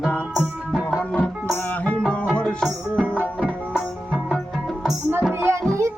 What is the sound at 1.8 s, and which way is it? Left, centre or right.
Music, centre.